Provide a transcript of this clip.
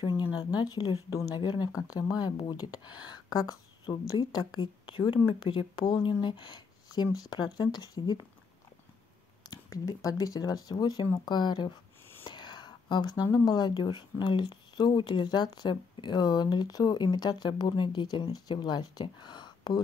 Не назначили, жду. Наверное, в конце мая будет. Как суды, так и тюрьмы переполнены. 70% сидит по 228 УК РФ. А в основном молодежь. Налицо утилизация, налицо имитация бурной деятельности власти.